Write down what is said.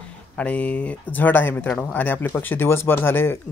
आणि झड आहे मित्रांनो. आणि आपले पक्षी दिवसभर झाले.